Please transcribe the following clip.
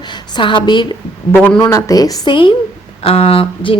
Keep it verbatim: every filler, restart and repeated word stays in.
সাহাবীর বর্ণনাতে same.